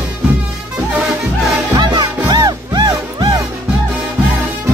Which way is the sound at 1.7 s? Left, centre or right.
Right.